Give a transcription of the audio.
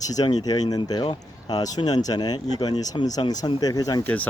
지정이 되어 있는데요. 수년 전에 이건희 삼성 선대회장께서